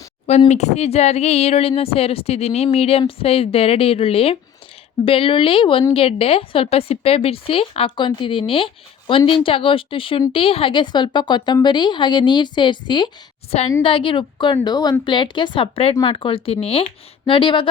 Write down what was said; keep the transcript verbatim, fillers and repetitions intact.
ಒಂದು ಮಿಕ್ಸಿ ಜಾರ್ಗೆ ಈರುಳ್ಳಿನ ಸೇರಿಸ್ತಿದ್ದೀನಿ. ಮೀಡಿಯಮ್ ಸೈಜ್ದು ಎರಡು ಈರುಳ್ಳಿ, ಬೆಳ್ಳುಳ್ಳಿ ಒಂದು ಗೆಡ್ಡೆ ಸ್ವಲ್ಪ ಸಿಪ್ಪೆ ಬಿಡಿಸಿ ಹಾಕ್ಕೊತಿದ್ದೀನಿ. ಒಂದು ಇಂಚ್ ಆಗೋಷ್ಟು ಶುಂಠಿ, ಹಾಗೆ ಸ್ವಲ್ಪ ಕೊತ್ತಂಬರಿ, ಹಾಗೆ ನೀರು ಸೇರಿಸಿ ಸಣ್ಣದಾಗಿ ರುಬ್ಕೊಂಡು ಒಂದು ಪ್ಲೇಟ್ಗೆ ಸಪ್ರೇಟ್ ಮಾಡ್ಕೊಳ್ತೀನಿ. ನೋಡಿ ಇವಾಗ.